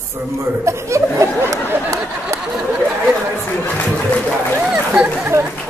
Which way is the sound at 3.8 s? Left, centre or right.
Left.